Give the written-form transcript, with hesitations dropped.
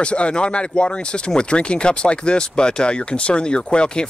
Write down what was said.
An automatic watering system with drinking cups like this, but you're concerned that your quail can't